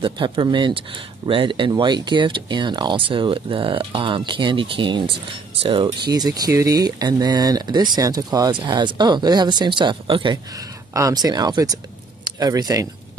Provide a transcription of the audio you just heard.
The peppermint red and white gift, and also the candy canes. So he's a cutie. And then this Santa Claus has, oh, they have the same stuff. Okay. Same outfits, everything.